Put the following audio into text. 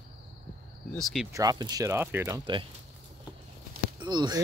They just keep dropping shit off here, don't they? Ooh.